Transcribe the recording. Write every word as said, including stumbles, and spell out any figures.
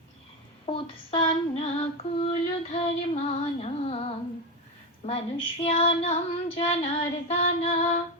উৎসন্নকুলধর্মাণাং মনুষ্যাণাং Janardan.